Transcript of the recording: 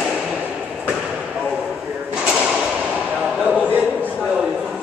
Now, double hit stallion.